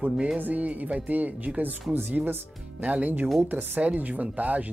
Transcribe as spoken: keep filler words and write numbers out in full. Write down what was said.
Por mês e, e vai ter dicas exclusivas, né, além de outra série de vantagens.